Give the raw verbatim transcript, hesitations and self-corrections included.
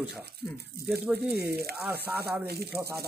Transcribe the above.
छ। त्यसपछि आठ सात आठदेखि छ सात।